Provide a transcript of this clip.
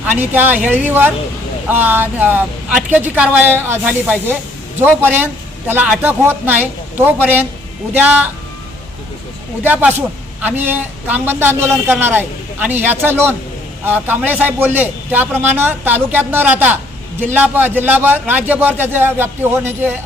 आणि त्या हेळवीवर अटकेची कारवाई झाली पाहिजे. जोपर्यंत त्याला अटक होत नाही तोपर्यंत उद्यापासून आम्ही कामबंद आंदोलन करणार आहे. आणि ह्याचं लोन कांबळे साहेब बोलले त्याप्रमाणे तालुक्यात न राहता जिल्हाभर, राज्यभर त्याची व्याप्ती होण्याची.